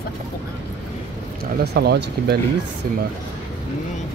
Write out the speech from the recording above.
Olha essa loja que belíssima.